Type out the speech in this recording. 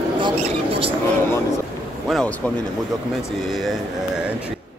When I was coming in, mo document the entry.